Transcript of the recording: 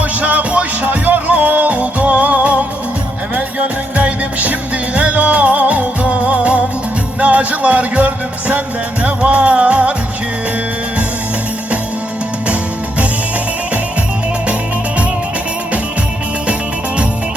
Koşa koşa yoruldum. Evvel gönlündeydim, şimdi el oldum. Ne acılar gördüm, sende ne var ki?